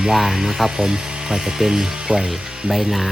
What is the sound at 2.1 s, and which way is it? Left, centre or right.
Speech, right.